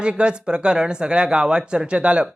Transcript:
साहजिकच प्रकरण सगळ्या गावात चर्चेत आलं.